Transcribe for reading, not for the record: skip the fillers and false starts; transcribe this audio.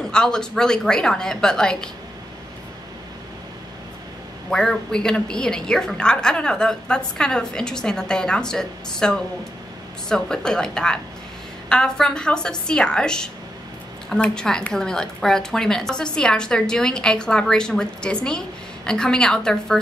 All looks really great on it, but like, where are we gonna be in a year from now? I don't know. That's kind of interesting that they announced it so quickly like that. From House of Sillage, I'm like trying, okay, let me look. We're at 20 minutes. House of Sillage, they're doing a collaboration with Disney and coming out with their first